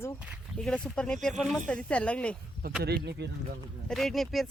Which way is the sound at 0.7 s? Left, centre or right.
Centre.